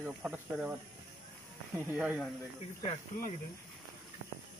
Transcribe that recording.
ফটাস করে আবার ইয়ে হয়ে যাবে দেখো। পেট্রোল নাকি রে?